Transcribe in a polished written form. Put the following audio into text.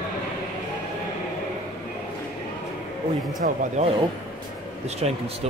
Oh, you can tell by the oil, this train can